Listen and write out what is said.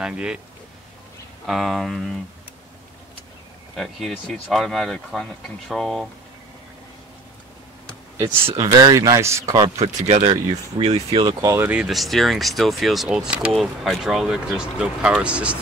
98. Heated seats, automatic climate control. It's a very nice car put together. You really feel the quality. The steering still feels old school, hydraulic. There's no power assist.